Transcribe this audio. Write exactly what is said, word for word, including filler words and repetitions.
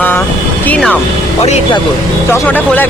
কি নাম? অরিজিৎ ঠাকুর। চশমাটা খোলা।